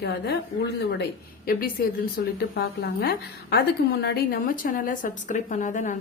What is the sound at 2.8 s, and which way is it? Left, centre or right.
A woman's voice, left.